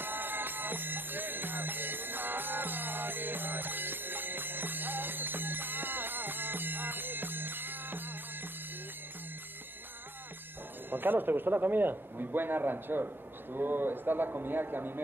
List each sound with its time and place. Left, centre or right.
0.0 s music: right
10.9 s a man's voice: right